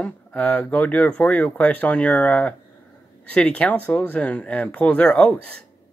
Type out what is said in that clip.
Go do a FOIA request on your city councils and pull their oaths.